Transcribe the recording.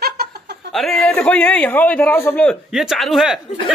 अरे ये देखो, ये यहाँ इधर आओ सब लोग, ये चारू है।